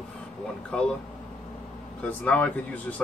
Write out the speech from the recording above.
one color, because now I could use just